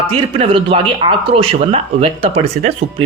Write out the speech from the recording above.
ತೀರ್ಪಿನ ವಿರುದ್ಧವಾಗಿ ಆಕ್ರೋಶವನ್ನ ವ್ಯಕ್ತಪಡಿಸಿದೆ ಸುಪ್ರೀಂ.